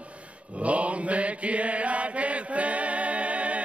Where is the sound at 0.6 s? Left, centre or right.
Right.